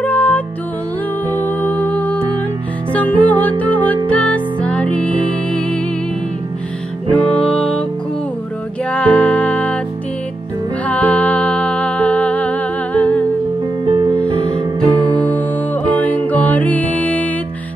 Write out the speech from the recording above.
Tulun songuhut-uhut kasari, nokuro gia ti Tuhan tu oinggorit